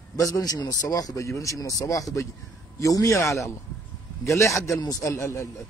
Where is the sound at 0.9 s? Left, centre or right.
Left.